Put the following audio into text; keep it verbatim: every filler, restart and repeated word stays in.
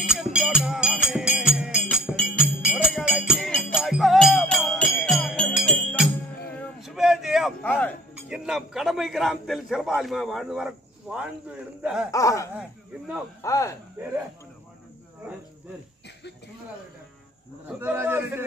இன்னும் கடமை கிராமத்தில் சிறப்பாலிமா வாழ்ந்து வர வாழ்ந்து இருந்த இன்னும் வேற.